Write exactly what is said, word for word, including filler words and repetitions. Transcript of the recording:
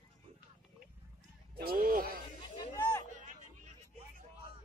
ओ।